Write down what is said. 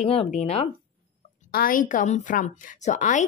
அப்படின்னா I come from. So I.